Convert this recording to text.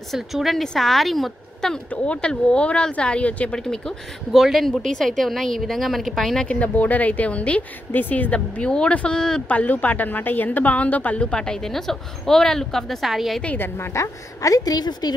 అసలు చూడండి, శారీ మొత్తం టోటల్ ఓవరాల్ శారీ వచ్చేప్పటికి మీకు గోల్డెన్ బుటీస్ అయితే ఉన్నాయి. ఈ విధంగా మనకి పైన కింద బోర్డర్ అయితే ఉంది. This is the beautiful pallu part అనమాట. ఎంత బాగుందో పళ్ళు part అయితేనో. So overall look of the saree అయితే ఇదనమాట. అది 350.